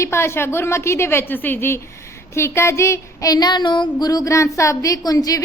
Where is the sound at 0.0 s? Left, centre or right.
Left.